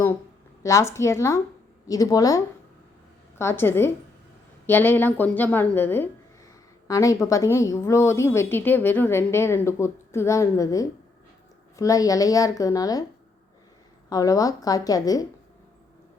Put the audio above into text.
Last இயர்லாம் இது போல் காய்ச்சது, இலையெல்லாம் கொஞ்சமாக இருந்தது. ஆனால் இப்போ பார்த்திங்கன்னா இவ்வளோதையும் வெட்டிகிட்டே வெறும் ரெண்டே ரெண்டு கொத்து தான் இருந்தது. ஃபுல்லாக இலையாக இருக்கிறதுனால அவ்வளோவா காய்க்காது.